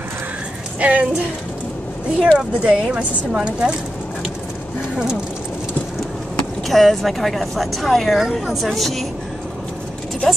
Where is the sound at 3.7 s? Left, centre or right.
Centre.